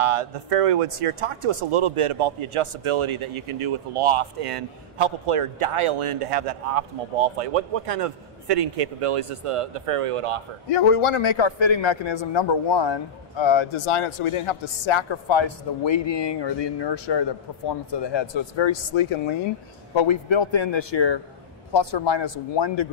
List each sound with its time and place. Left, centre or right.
0.0 s speech: right
10.7 s a man's voice: left